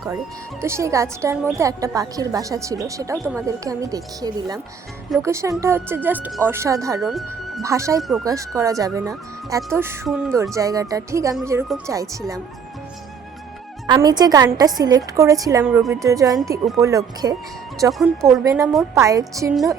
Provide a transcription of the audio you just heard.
করে। তো সেই গাছটার মধ্যে একটা পাখির বাসা ছিল, সেটাও তোমাদেরকে আমি দেখিয়ে দিলাম। লোকেশানটা হচ্ছে জাস্ট অসাধারণ, ভাষায় প্রকাশ করা যাবে না, এত সুন্দর জায়গাটা, ঠিক আমি যেরকম চাইছিলাম। আমি যে গানটা সিলেক্ট করেছিলাম রবীন্দ্র জয়ন্তী উপলক্ষে, যখন পড়বে না মোর পায়ের চিহ্ন।